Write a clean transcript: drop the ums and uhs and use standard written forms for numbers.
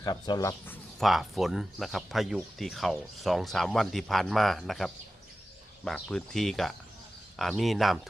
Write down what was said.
ครับสำหรับฝ่าฝนนะครับพายุที่เข้า2-3 วันที่ผ่านมานะครับ บางพื้นที่ก็ มีน้ำ